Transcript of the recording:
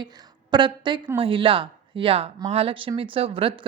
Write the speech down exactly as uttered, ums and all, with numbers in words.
प्रत्येक महिला या महालक्ष्मीचं व्रत.